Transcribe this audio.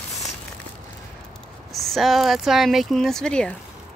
So that's why I'm making this video.